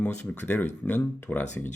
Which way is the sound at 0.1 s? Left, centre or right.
Left.